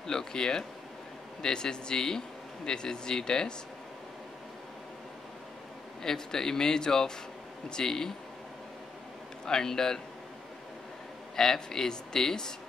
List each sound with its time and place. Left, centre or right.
0.0 s speech: centre
6.0 s speech: centre
9.5 s speech: centre
11.3 s speech: centre